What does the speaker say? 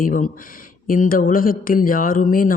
தெய்வம். இந்த உலகத்தில் யாருமே.